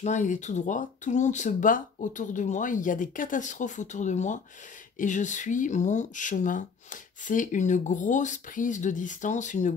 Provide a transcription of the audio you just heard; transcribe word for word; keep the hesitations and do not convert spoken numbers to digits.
Il est tout droit, tout le monde se bat autour de moi, il y a des catastrophes autour de moi et je suis mon chemin. C'est une grosse prise de distance, une